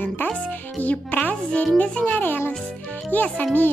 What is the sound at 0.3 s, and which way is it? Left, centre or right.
Speech, left.